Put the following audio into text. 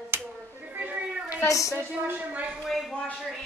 Refrigerator, range, dishwasher, microwave, washer,